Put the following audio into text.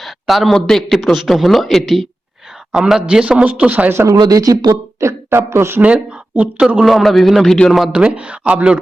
তার মধ্যে একটি প্রশ্ন হলো এটি। আমরা যে সমস্ত সাজেশানগুলো দিয়েছি, প্রত্যেকটা প্রশ্নের উত্তরগুলো আমরা বিভিন্ন ভিডিওর মাধ্যমে আপলোড।